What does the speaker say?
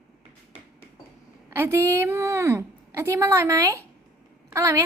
ไอติม ไอติมอร่อยไหม อร่อยไหม